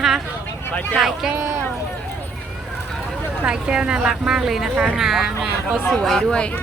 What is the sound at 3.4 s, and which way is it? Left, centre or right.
Speech, centre.